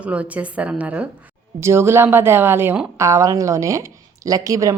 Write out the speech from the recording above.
Close చేస్తారన్నారు. Jogulamba దేవాలయం ఆవరణలోనే lucky.